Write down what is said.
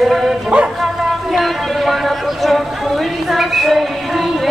Jak była na początku i zawsze i.